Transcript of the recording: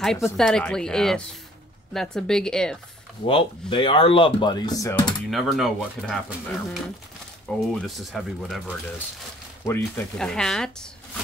Hypothetically, if. That's a big if. Well, they are love buddies, so you never know what could happen there. Oh, this is heavy, whatever it is. What do you think it is? A hat?